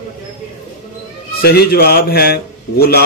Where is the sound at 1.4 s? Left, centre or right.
Left.